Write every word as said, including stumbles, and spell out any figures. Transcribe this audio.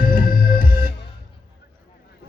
(no speech)